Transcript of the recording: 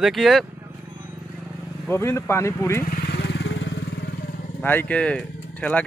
देखिए गोविंद पानीपुरी भाई के ठेला।